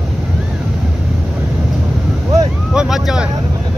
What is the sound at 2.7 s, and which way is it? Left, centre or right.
Vehicle, centre.